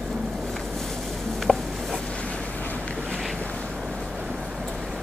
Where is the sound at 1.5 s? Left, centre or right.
Centre.